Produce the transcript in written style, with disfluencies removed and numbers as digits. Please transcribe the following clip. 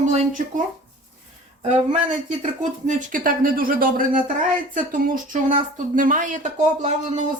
Млинчику. В мене ті трикутнички так не дуже добре натираються, тому що у нас тут немає такого плавленого.